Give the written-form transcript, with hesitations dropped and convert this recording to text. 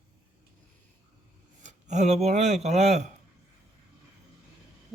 Ala boleh, kalau.